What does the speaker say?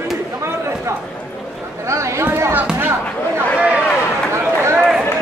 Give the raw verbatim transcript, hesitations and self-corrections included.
La mano recta.